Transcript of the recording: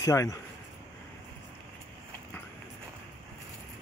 Sjajno.